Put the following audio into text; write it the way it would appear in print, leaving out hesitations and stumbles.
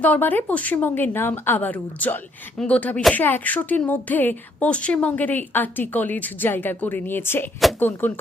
দরবারে পশ্চিমবঙ্গের নাম আবার উজ্জ্বল। গোটা বিশ্বে 100টির মধ্যে পশ্চিমবঙ্গের এই 8টি কলেজ জায়গা করে নিয়েছে। কোন কোন?